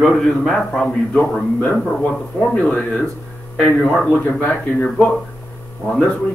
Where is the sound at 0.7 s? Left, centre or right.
Centre.